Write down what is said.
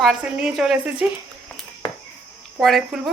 Parcel নিয়ে চলে এসেছি, পরে খুলবো।